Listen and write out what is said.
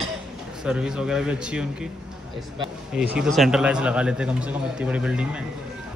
Service वगैरह भी अच्छी है उनकी। एसी तो सेंट्रलाइज लगा लेते कम से कम इतनी बड़ी बिल्डिंग में।